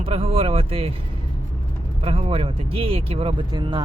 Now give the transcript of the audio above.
Проговорювати дії, які ви робите на.